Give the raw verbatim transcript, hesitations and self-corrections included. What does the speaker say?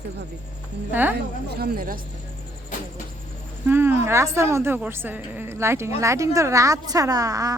হ্যাঁ? সামনে রাস্তা। হুম, রাস্তার মধ্যেও করছে লাইটিং। লাইটিং তো রাত ছাড়া।